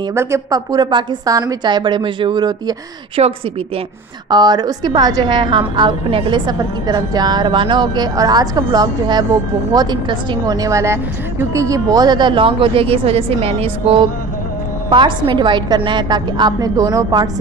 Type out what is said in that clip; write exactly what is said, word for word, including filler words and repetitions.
बल्कि पूरे पाकिस्तान में चाय बड़े मशहूर होती है, शौक़ से पीते हैं। और उसके बाद जो है हम अपने अगले सफ़र की तरफ जा रवाना हो गए। और आज का व्लॉग जो है वो बहुत इंटरेस्टिंग होने वाला है, क्योंकि ये बहुत ज़्यादा लॉन्ग हो जाएगी, इस वजह से मैंने इसको पार्ट्स में डिवाइड करना है ताकि आपने दोनों पार्ट्स।